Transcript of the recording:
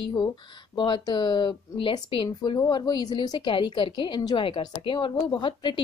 हो, बहुत less painful हो और वो ईजिली उसे कैरी करके एंजॉय कर सकें और वो बहुत प्रिटी।